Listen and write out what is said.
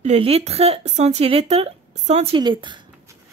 Le litre, centilitre, centilitre.